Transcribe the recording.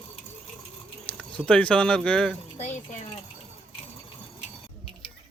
சுத்த ஈஸியாக தானே இருக்குது. ஈஸியாக தான் இருக்கு.